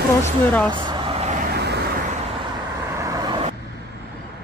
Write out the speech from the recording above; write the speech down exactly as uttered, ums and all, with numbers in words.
Прошлый раз.